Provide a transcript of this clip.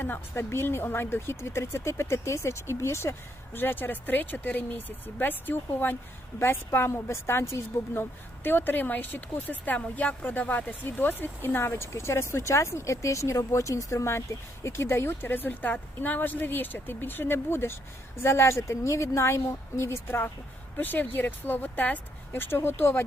На стабільний онлайн-дохід від 35 тисяч і більше вже через 3-4 місяці, без втюхувань, без спаму, без танців з бубном. Ти отримаєш чітку систему, як продавати свій досвід і навички через сучасні етичні робочі інструменти, які дають результат. І найважливіше, ти більше не будеш залежати ні від найму, ні від страху. Пиши в Дірект слово "тест", якщо готова.